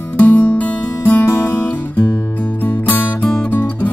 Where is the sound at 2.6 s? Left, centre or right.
Left.